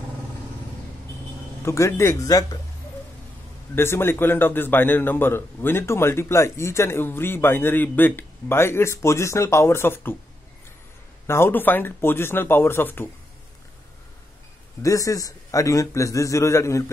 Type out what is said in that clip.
To get the exact decimal equivalent of this binary number, we need to multiply each and every binary bit by its positional powers of 2. Now how to find its positional powers of 2? This is at unit place, this 0 is at unit place.